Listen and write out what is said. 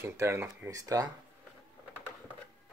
Interna como está.